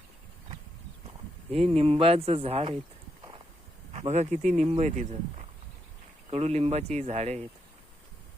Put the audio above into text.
हे निंबाचं झाड आहेत. बघा किती निंब आहे तिथं. कडुलिंबाची झाडे आहेत.